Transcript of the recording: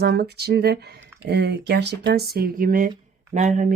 Kazanmak için de gerçekten sevgimi, merhametimi,